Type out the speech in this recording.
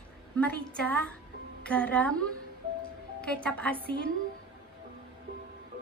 Merica, garam, kecap asin.